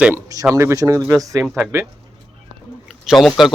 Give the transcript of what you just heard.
Same, সামনে পিছনে কিন্তু সেম থাকবে। চমৎকার।